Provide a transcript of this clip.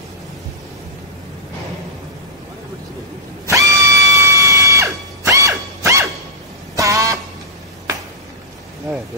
Evet.